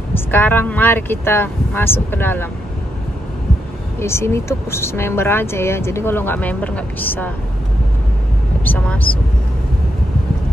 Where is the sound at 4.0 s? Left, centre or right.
Centre.